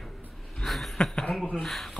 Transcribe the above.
다른 곳은.